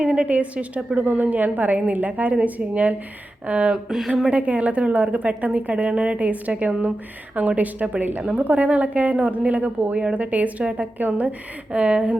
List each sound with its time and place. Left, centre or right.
0.0 s a woman's voice: right
3.8 s speech: centre
4.3 s a woman's voice: right
10.9 s a woman's voice: right